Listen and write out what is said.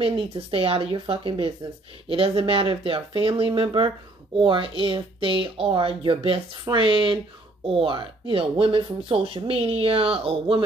Need to stay out of your fucking business. It doesn't matter if they're a family member or if they are your best friend or, you know, women from social media or women.